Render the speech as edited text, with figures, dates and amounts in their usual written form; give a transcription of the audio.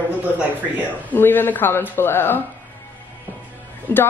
Would look like for you. Leave in the comments below.